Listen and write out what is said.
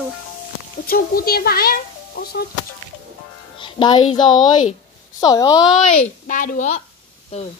Trông cute vãi á. Ô, sao? Đây rồi. Sởi ơi, ba đứa. Từ.